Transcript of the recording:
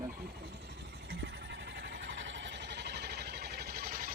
(no speech)